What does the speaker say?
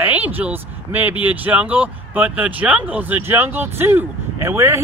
Angels may be a jungle, but the jungle's a jungle too. And we're